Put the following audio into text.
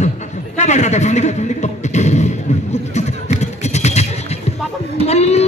क्या बढ़ रहा था?